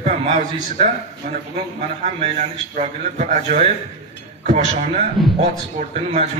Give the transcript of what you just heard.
Mavzesida mana bugun mana hammanglarni ishtirokida bir ajoyib koshona ot sportini.